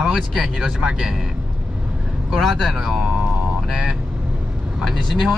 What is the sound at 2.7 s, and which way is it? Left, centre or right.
Speech, centre.